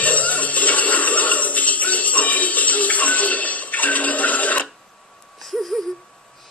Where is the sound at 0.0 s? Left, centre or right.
Left.